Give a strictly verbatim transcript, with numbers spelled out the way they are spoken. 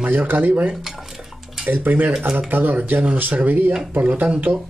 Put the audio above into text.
Mayor calibre, el primer adaptador ya no nos serviría, por lo tanto,